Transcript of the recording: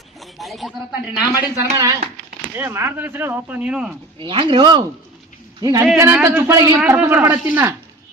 ಬಾಳೆ ಕೆಸರತ್ತನ್ರಿ, ನಾ ಮಾಡಿನ ಸನ್ಮಾನ. ಏ, ಮಾಡ್ತಾರೆ ಸರಿ ಹೋಪ್ಪ ನೀನು. ಹೆಂಗ್ರಿ ಓ, ಹಿಂಗ ಅನ್ಕೇನ ಅಂತ ಚುಕ್ಕಳಿಗೆ ಕರ್ಕೊಂಡ್ ಬರ್ಬೇಡತ್ತಿನ.